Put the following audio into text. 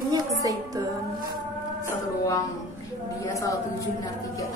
Minyak zaitun. Satu doang. Dia selalu 7 benar 3.